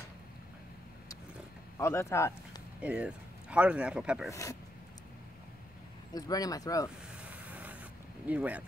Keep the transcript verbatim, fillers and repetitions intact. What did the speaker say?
Oh, that's hot. It is. Hotter than actual pepper. It's burning my throat. You went.